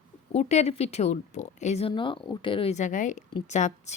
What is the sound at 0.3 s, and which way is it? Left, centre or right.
A woman's voice, left.